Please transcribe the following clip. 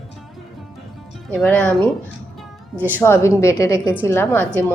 এবারে আমি যে সয়াবিন বেটে রেখেছিলাম আর যে